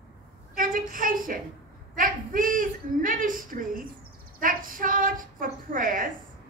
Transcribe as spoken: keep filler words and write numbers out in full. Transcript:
Indication that these ministries that charge for prayers.